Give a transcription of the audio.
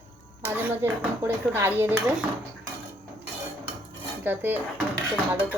মাঝে মাঝে এরকম করে একটু নাড়িয়ে দেবে, যাতে একটু ভালো করে।